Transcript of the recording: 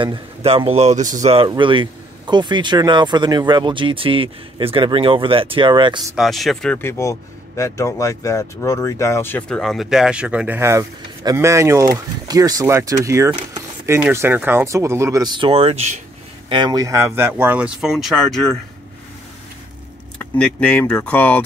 And down below, this is a really cool feature now for the new Rebel GT, is going to bring over that TRX shifter. People that don't like that rotary dial shifter on the dash are going to have a manual gear selector here in your center console with a little bit of storage. And we have that wireless phone charger, nicknamed or called.